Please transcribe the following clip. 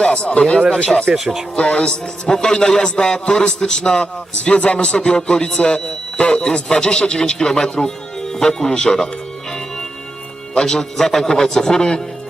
Nie Czas, to jest na należy się czas. śpieszyć. To jest spokojna jazda turystyczna, zwiedzamy sobie okolice. To jest 29 km wokół jeziora. Także zatankować se fury.